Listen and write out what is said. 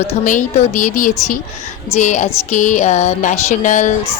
প্রথমেই তো দিয়ে দিয়েছি যে আজকে ন্যাশনাল।